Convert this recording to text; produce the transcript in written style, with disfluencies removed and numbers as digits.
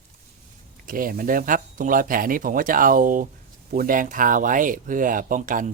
โอเคเหมือนเดิมครับตรงรอยแผลนี้ผมก็จะเอาปูนแดงทาไว้เพื่อป้องกัน